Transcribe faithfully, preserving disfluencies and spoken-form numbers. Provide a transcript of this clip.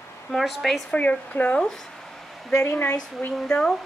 More space for your clothes. Very nice window.